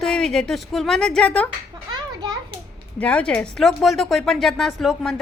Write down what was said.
તું એવી છે, તું સ્કૂલમાં નથી જાતો? જાવ છે. શ્લોક બોલતો, કોઈ પણ જાતના શ્લોક, મંત્ર.